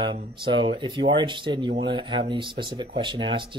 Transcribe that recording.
So if you are interested and you want to have any specific question asked,